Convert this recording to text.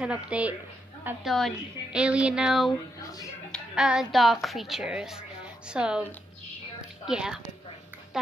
An update. I've done Alieno and Dark Creatures. So, yeah.